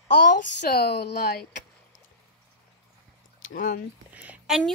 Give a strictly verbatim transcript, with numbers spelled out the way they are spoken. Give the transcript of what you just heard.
Also, like, um, And you.